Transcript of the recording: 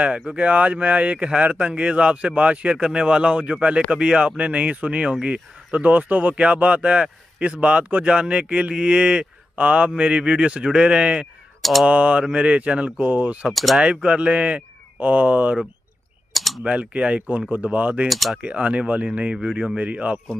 क्योंकि आज मैं एक हैरत अंगेज़ आपसे बात शेयर करने वाला हूं जो पहले कभी आपने नहीं सुनी होंगी। तो दोस्तों वो क्या बात है, इस बात को जानने के लिए आप मेरी वीडियो से जुड़े रहें और मेरे चैनल को सब्सक्राइब कर लें और बेल के आइकॉन को दबा दें ताकि आने वाली नई वीडियो मेरी आपको।